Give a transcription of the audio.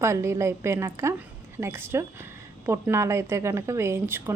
పల్లీలు అయిపోయినాక నెక్స్ట్ పుట్నాలు అయితే కనుక వేయించుకున్నాను.